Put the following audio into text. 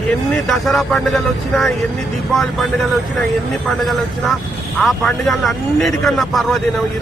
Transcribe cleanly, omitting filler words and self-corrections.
ఎన్ని దసరా పండుగలు వచ్చినా, ఎన్ని దీపావళి పండుగలు వచ్చినా, ఎన్ని పండుగలు వచ్చినా ఆ పండుగలు అన్నిటికన్నా పర్వదినం. ఈ